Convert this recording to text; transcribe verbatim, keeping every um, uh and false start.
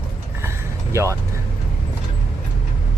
หยอด